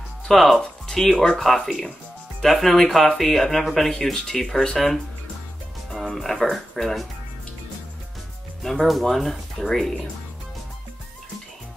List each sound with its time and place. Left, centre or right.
0.3 s speech: centre
5.9 s music: centre
6.5 s speech: centre
8.6 s speech: centre